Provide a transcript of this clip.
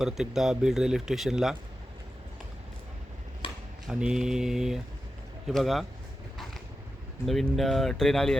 परत एकदा बीड रेल्वे स्टेशनला. आणि हे बघा, नवीन ट्रेन आली.